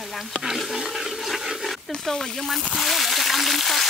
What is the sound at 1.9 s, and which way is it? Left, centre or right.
Speech, centre.